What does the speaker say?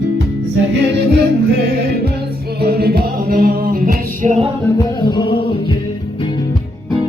Zengin gundê ez qurbana meşyan berhokê.